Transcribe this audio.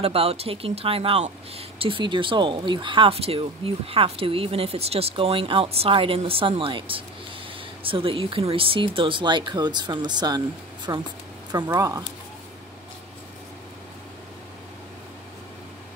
About taking time out to feed your soul. You have to. You have to, even if it's just going outside in the sunlight, so that you can receive those light codes from the sun, from Ra.